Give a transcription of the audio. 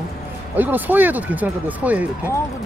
아, 이거는 서예해도 괜찮을 것 같아요. 서예 이렇게.